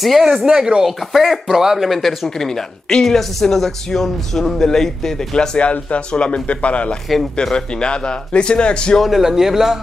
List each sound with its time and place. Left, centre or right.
0.0 s speech: centre
0.5 s speech: centre
0.8 s a man's voice: centre
5.6 s speech: left
9.0 s speech: centre